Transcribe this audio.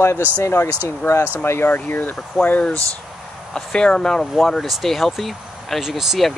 I have this St. Augustine grass in my yard here that requires a fair amount of water to stay healthy. And as you can see, I've